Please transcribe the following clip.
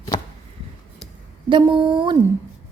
The Moon.